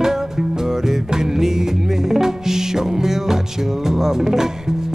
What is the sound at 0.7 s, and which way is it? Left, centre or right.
Music, centre.